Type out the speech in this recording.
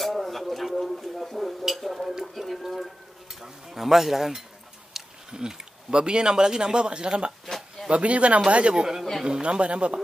Nambah silakan. Babinya nambah lagi, nambah Pak, silakan Pak. Babinya juga nambah aja Bu. Nambah, nambah Pak.